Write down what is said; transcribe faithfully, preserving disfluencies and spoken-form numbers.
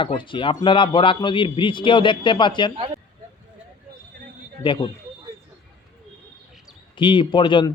করছি। আপনারা বরাক নদীর ব্রিজকেও দেখতে পাচ্ছেন। দেখুন কি পর্যন্ত।